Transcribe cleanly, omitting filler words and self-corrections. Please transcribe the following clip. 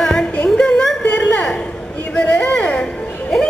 எங்கன்னா தெரியல. இவரு என்ன.